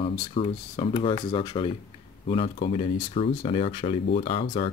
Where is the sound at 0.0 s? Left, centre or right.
Left.